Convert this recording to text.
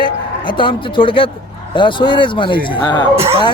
आता आमचे थोडक्यात सोयरेच म्हणायचे. काय?